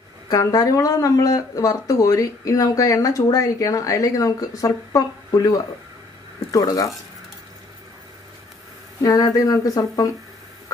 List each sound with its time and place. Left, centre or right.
0.3 s speech: left
9.0 s speech: left